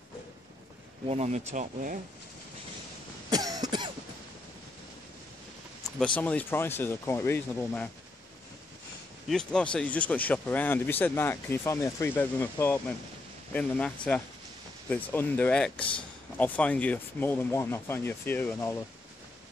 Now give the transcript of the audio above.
One on the top there. But some of these prices are quite reasonable now. Like I said, you just got to shop around. If you said, Matt, can you find me a 3-bedroom apartment in La Mata that's under X? I'll find you more than one. I'll find you a few, and I'll.